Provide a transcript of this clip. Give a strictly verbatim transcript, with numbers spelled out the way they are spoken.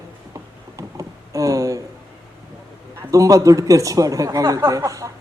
ತುಂಬ ದುಡ್ಡು ಖರ್ಚು ಮಾಡಬೇಕಾಗುತ್ತೆ.